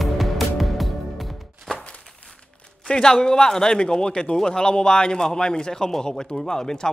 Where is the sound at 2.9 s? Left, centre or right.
Centre.